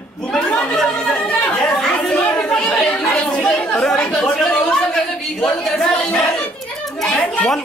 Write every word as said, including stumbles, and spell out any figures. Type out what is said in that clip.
Women is only a reason. Yes. You consider, you consider yourself as a weak girl, that's why you are. One.